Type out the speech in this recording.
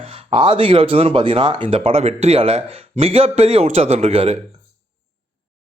ஆதிக் ரவிச்சந்திரன் பார்த்தீங்கன்னா இந்த படம் வெற்றியால் மிகப்பெரிய உற்சாகத்தில் இருக்கார்.